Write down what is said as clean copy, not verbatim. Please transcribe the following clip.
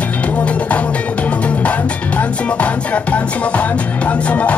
Do my little, do my little, do my little dance. Hands on my pants, got hands on my pants, hands on my.